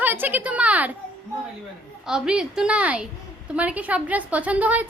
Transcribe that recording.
হয়েছে কি তোমার? অবৃত নাই, তোমার কি সব ড্রেস পছন্দ হয়েছে?